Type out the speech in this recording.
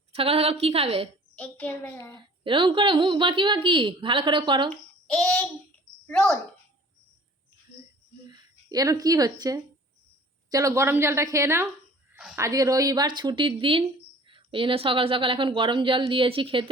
সকাল সকাল কী খাবে? এরকম করে মুখ বাঁকি বাঁকি ভালো করে করো। Egg roll. এরকম কি হচ্ছে? চলো গরম জলটা খেয়ে নাও। আজকে রবিবার ছুটির দিন, ওই জন্য সকাল সকাল এখন গরম জল দিয়েছি খেতে।